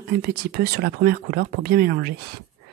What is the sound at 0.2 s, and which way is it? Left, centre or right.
Speech, right.